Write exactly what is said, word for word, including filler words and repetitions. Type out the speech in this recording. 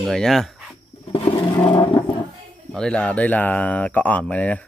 Người nhá. Đó, đây là đây là cọ ỏm này.